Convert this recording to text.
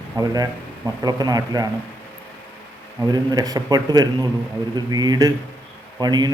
അവരുടെ മക്കളൊക്കെ നാട്ടിലാണ്. അവരൊന്ന് രക്ഷപ്പെട്ട് വരുന്നുള്ളൂ. അവർക്ക് വീട് പണിയുന്നു.